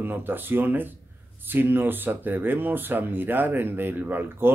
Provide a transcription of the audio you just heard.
Connotaciones, si nos atrevemos a mirar en el balcón.